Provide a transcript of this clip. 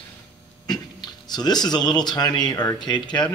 So this is a little tiny arcade cabinet.